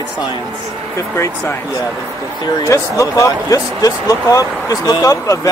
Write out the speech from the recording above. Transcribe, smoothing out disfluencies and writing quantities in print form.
Science. Fifth grade science. Yeah, the theory. Just look up. Just look up. Just look up a.